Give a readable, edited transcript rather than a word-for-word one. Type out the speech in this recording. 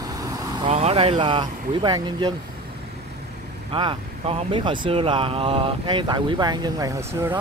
Còn ở đây là Ủy ban Nhân dân. Con không biết hồi xưa là ngay tại Ủy ban Nhân dân này hồi xưa đó.